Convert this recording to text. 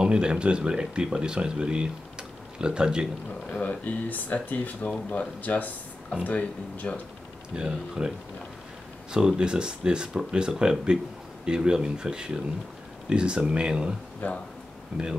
Normally the hamster is very active, but this one is very lethargic. It is active though, but just after it injured. Yeah, correct. Yeah. So there's a quite a big area of infection. This is a male. Yeah. Male.